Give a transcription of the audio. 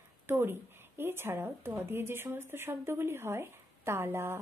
তরি। এছাড়াও ত দিয়ে যে সমস্ত শব্দগুলি হয়, তালা।